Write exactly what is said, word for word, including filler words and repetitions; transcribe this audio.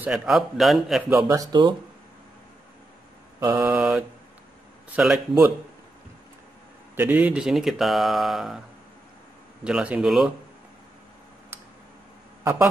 Setup dan F dua belas to uh, select boot. Jadi di sini kita jelasin dulu apa.